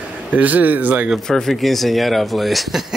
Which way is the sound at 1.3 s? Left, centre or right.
Centre.